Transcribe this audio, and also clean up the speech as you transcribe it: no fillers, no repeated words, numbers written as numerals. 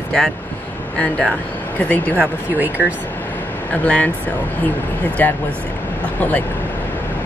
Dad, and because they do have a few acres of land, so his dad was like